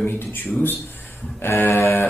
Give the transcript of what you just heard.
Me to choose.